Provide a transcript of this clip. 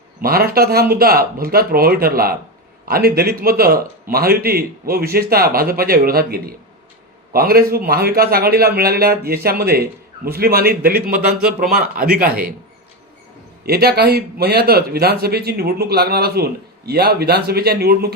महाराष्ट्रात हा मुद्दा भलताच प्रभावी ठरला आणि दलित मतं महायुती व विशेषतः भाजपाच्या विरोधात गेली. काँग्रेस व महाविकास आघाडीला मिळालेल्या यशामध्ये मुस्लिम आणि दलित मतांचं प्रमाण अधिक आहे. येत्या काही महिन्यातच विधानसभेची निवडणूक लागणार असून या विधानसभेच्या निवडणुकीत.